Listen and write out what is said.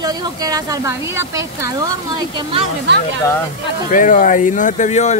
Dijo que era salvavidas, pescador, no sé qué madre, va. Pero ahí no se te vio.